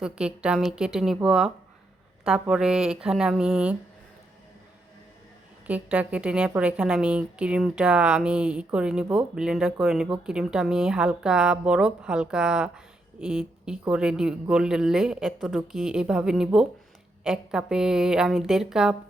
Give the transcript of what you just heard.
তো কেকটা আমি কেটে নিব। তারপরে এখানে আমি কেকটা কেটে নেওয়ার পর এখানে আমি ক্রিমটা আমি করে নিব, ব্লেন্ডার করে নিব। ক্রিমটা আমি হালকা বরফ হালকা ই করে গললে এতটুকুই এভাবে নিব। এক কাপে আমি 1.5 কাপ।